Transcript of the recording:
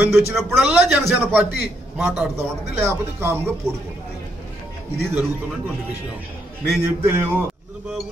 ఇబ్బంది వచ్చినప్పుడల్లా జనసేన పార్టీ మాట్లాడుతూ ఉంటుంది, లేకపోతే కామ్గా పడుకుంటుంది. ఇది జరుగుతున్నటువంటి విషయం. నేను చెప్తేనేమో చంద్రబాబు.